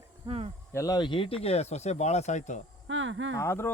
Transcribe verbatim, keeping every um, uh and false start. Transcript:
ಹ್ಮ್ ಎಲ್ಲ ಹೀಟಿಗೆ ಸೊಸೆ ಭಾಳ ಸಾಯ್ತು. ಹಾಂ ಹಾಂ. ಆದರೂ.